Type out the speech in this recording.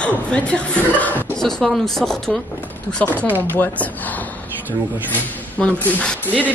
On va te faire foutre. Ce soir, nous sortons. Nous sortons en boîte. Je suis tellement pas chaud. Moi non plus. Les